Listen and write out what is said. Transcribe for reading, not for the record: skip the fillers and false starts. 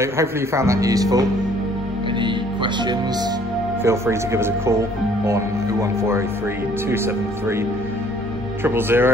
Hopefully you found that useful. Any questions, feel free to give us a call on 01403 273 000.